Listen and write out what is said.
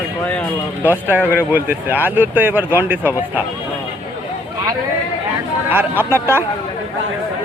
10 টাকা করে বলতেছে। আলুর তো এবার জন্ডিস অবস্থা। আর আপনারটা?